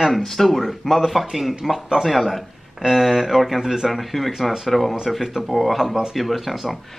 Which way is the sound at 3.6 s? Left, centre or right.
Centre.